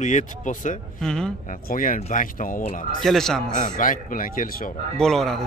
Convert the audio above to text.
Yetib bo'lsa, qolgan bankdan olib olamiz. Kelishamiz. Ha, bank bilan kelishaveramiz. Bo'laveradi.